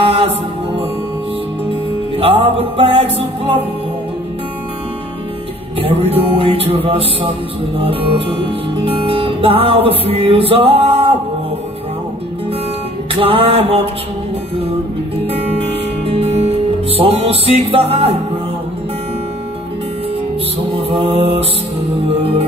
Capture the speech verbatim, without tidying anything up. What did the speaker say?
Rising waters, they are but bags of blood and bone. It can carry the weight of our sons and our daughters. And now the fields are all drowned. We climb up to the ridge. Some will seek the high ground, some of us will.